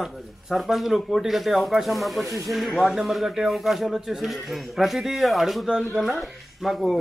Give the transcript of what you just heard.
సర్పంచులు పోటీ కట్టే అవకాశం మాకు వచ్చేసింది, వార్డు నెంబర్ కట్టే అవకాశాలు వచ్చేసింది. ప్రతిదీ అడుగుతానికన్నా మాకు.